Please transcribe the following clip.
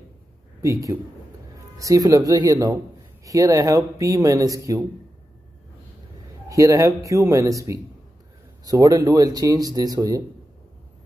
PQ. See, if you observe here now, here I have P minus Q, here I have Q minus P. So what I'll do, I'll change this over here.